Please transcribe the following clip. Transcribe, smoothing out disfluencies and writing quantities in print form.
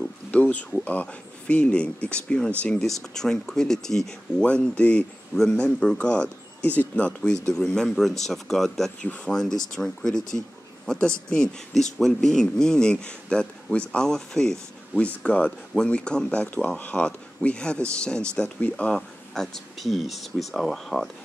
Those who are feeling, experiencing this tranquility when they remember God. Is it not with the remembrance of God that you find this tranquility? What does it mean? This well-being, meaning that with our faith, with God, when we come back to our heart, we have a sense that we are at peace with our heart.